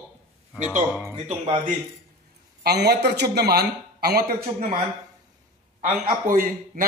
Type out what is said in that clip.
Nitong body. Ang water tube naman, ang apoy na.